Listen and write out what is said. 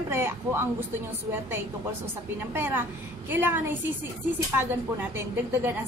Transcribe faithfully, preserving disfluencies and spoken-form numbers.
Siyempre, ako ang gusto niyong swerte tungkol sa usapin ng pera, kailangan ay sisi, sisipagan po natin, dagdagan ang